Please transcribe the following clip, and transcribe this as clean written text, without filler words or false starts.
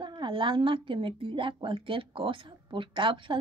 Al alma que me pida cualquier cosa por causa.